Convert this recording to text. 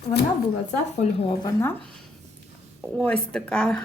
Вона була зафольгована. Ось така.